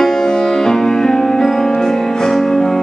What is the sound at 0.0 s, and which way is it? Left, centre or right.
Music, centre.